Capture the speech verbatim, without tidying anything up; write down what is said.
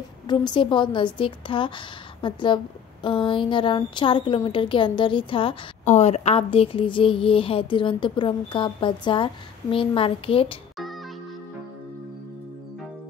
Room से बहुत नज़दीक था, मतलब इन अराउंड चार किलोमीटर के अंदर ही था। और आप देख लीजिए, ये है तिरुवनंतपुरम का बाज़ार, मेन मार्केट।